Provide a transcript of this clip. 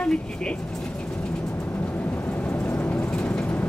口です。